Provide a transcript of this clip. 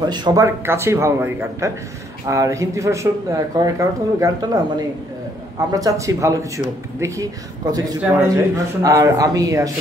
সবার কাছেই ভালো লাগে গানটা। আর হিন্দি ভার্সন করার কারণটা হলো গানটা না মানে আমরা চাচ্ছি ভালো কিছু হোক, দেখি কত কিছু করা যায়। আর আমি আসলে।